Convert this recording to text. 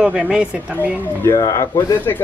De meses también. Ya, acuérdese que